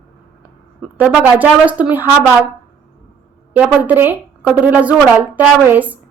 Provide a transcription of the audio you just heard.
तर बघा, ज्यावेळेस तुम्ही हा भाग या पद्धतीने कटोरीला जोडाल त्यावेळेस.